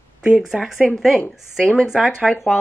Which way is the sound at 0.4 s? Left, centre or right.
Centre.